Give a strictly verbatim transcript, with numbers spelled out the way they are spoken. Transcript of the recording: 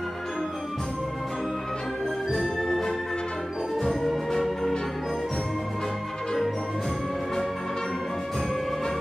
(no speech)